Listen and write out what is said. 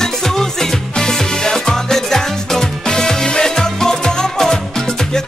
And Susie, see them on the dance floor, screaming out for more, more. Get